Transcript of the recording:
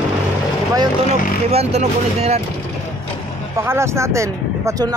Iba yung tunog, iba ang tunog ulit ni Rad. Pakalas natin, ipatune.